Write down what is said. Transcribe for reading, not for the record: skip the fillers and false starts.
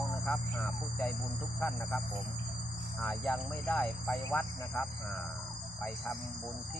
นะครับผู้ใจบุญทุกท่านนะครับผม ยังไม่ได้ไปวัดนะครับ ไปทำบุญที่